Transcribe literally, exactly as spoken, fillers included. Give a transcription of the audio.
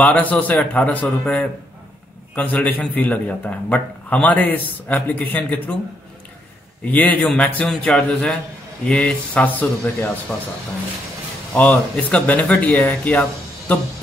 बारह सौ से अठारह सौ रुपये कंसल्टेशन फ़ी लग जाता है। बट हमारे इस एप्लीकेशन के थ्रू ये जो मैक्सिमम चार्जेस है ये सात सौ रुपये के आसपास आता है। और इसका बेनिफिट ये है कि आप तो।